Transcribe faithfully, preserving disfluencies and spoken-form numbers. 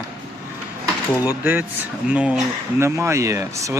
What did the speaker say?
Холодець, ну, немає.